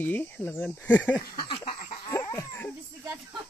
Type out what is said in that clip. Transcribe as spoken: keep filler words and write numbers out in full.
Langan.